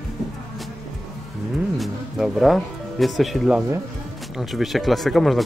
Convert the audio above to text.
Dobra, jest coś i dla mnie. Oczywiście klasyka, można.